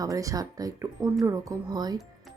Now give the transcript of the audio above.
খাবারের স্বাদটা একটু অন্যরকম হয়।